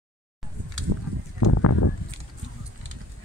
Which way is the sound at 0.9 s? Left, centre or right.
Right.